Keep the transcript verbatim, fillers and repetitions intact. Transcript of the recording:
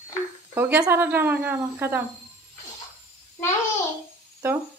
हो गया सारा ड्रामा का खत्म? नहीं। तो?